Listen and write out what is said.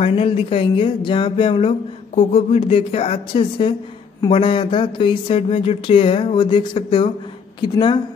Final दिखाएंगे, जहाँ पे हम लोग कोकोपीट देके अच्छे से बनाया था। तो इस साइड में जो ट्रे है वो देख सकते हो कितना